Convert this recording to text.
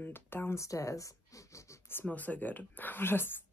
And downstairs, it smells so good.